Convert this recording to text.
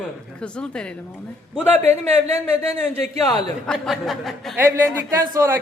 Kızılderili mi o ne? Bu da benim evlenmeden önceki halim. Evlendikten sonra.